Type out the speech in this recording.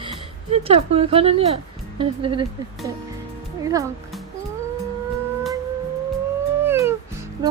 จับมือเขานะเนี่ย เดี๋ยวๆ ไม่ทำ